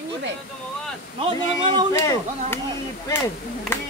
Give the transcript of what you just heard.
No, no, no, no, no. Pipe, Pipe.